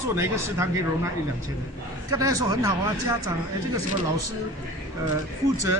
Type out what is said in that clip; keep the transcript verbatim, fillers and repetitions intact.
做哪一个食堂可以容纳一两千人？刚才说很好啊，家长哎，这个什么老师，呃，负责。